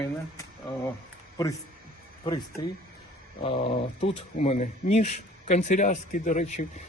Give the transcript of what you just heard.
Мене пристрій. Тут у мене ніж канцелярський, до речі.